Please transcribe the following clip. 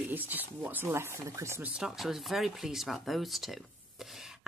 It's just what's left for the Christmas stock. So I was very pleased about those two.